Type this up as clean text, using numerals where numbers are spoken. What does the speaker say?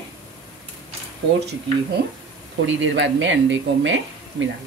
फोड़ चुकी हूँ। थोड़ी देर बाद में अंडे को मैं मिला।